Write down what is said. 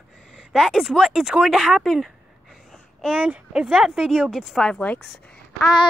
That is what is going to happen. And if that video gets 5 likes, I